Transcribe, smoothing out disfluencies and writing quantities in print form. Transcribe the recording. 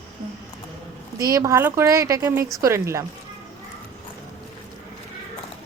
দিয়ে ভালো করে এটাকে মিক্স করে নিলাম।